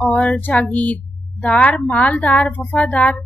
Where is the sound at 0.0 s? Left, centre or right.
Centre.